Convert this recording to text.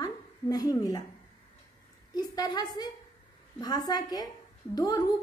नहीं मिला। इस तरह से भाषा के दो रूप।